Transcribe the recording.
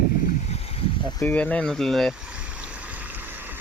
આ પીવે નહીં ને એટલે.